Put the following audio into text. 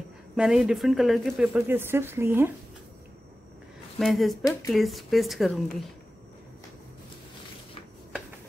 मैंने ये different colour के पेपर के स्ट्रिप्स ली हैं, मैं इसे इस पर पेस्ट करूँगी।